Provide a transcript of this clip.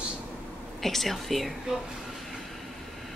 Exhale fear.